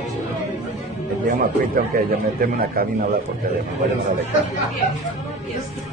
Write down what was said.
Llegamos aquí, tengo que meterme en una cabina a hablar por teléfono. Vayan a la.